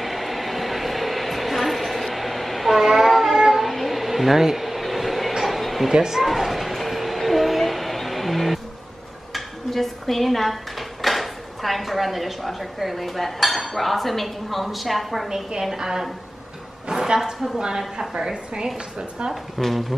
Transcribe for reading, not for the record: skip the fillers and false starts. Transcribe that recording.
Huh? Good night. You kiss? I'm just cleaning up. It's time to run the dishwasher clearly, but we're also making Home Chef. We're making stuffed poblano peppers, right? Which is what it's called.